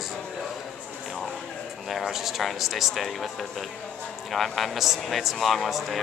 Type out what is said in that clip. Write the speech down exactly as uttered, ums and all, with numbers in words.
You know, from there I was just trying to stay steady with it, but you know, I, I missed, made some long ones today.